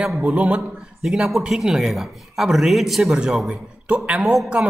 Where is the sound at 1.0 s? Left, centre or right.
Centre.